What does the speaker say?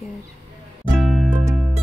Good.